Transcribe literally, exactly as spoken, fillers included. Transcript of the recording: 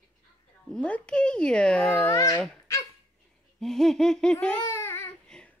Look at you.